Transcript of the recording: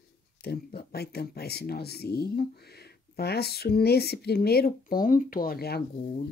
Tampa, vai tampar esse nozinho. Passo nesse primeiro ponto, olha, a agulha.